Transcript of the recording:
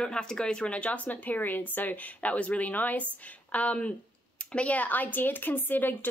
Don't have to go through an adjustment period, so that was really nice. But yeah, I did consider